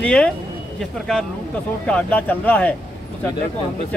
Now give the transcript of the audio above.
लिए जिस प्रकार लूट खसोट का अड्डा चल रहा है, उस अड्डे को हम नहीं।